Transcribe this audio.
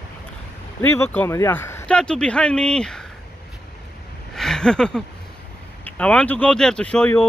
Leave a comment, yeah. Statue behind me. I want to go there to show you.